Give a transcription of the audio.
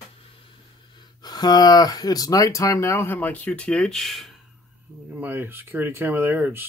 It's nighttime now at my QTH. Look at my security camera there. It's